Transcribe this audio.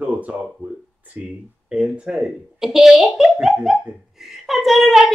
Pillow Talk with T and Tay. I told her.